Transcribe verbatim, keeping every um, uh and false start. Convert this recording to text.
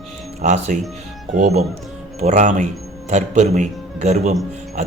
ஆசை, கோபம், பொறாமை, தற்பெருமை, கர்வம்.